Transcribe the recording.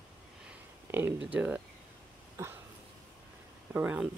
Aim to do it around.